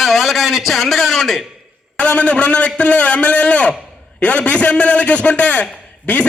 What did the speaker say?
వాళ్ళకి ఆయన ఇచ్చే అండగానే ఉండి. చాలా మంది ఇప్పుడున్న వ్యక్తుల్లో ఎమ్మెల్యేలు ఇవాళ బీసీ ఎమ్మెల్యేలు చూసుకుంటే బీసీ.